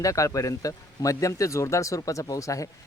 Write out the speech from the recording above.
संध्याकाळपर्यंत मध्यम ते जोरदार स्वरूपाचा पाऊस आहे.